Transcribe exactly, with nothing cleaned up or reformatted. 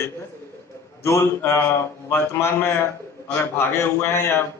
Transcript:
जो वर्तमान में अगर भागे हुए हैं या।